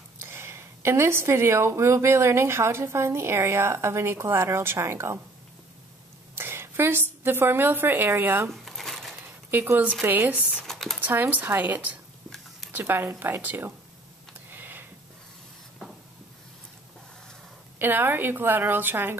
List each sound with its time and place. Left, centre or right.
0.2 s speech: right
6.3 s a woman's voice: right
8.5 s a sound: centre
9.5 s a woman's voice: right
10.6 s speech: centre
11.0 s a woman's voice: right
14.5 s a sound: right
17.7 s a woman's voice: right